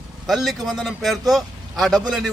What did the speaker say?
తల్లికి వందనం పేరుతో ఆ డబ్బులన్నీ.